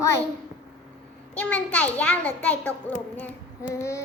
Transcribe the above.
โอ้ย นี่มันไก่ย่างหรือไก่ตกหลุมเนี่ยเฮ้